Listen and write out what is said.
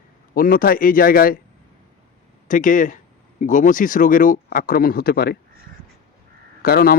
অন্যথায় এই জায়গায় থেকে গমোসিস রোগেরও আক্রমণ হতে পারে। কারণ।